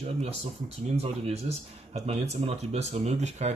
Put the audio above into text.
Irgendwas so funktionieren sollte, wie es ist, hat man jetzt immer noch die bessere Möglichkeit.